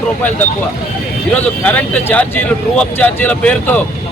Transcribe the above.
రూపాయలు తక్కువ. ఈరోజు కరెంటు ఛార్జీలు, ట్రూ అప్ ఛార్జీల పేరుతో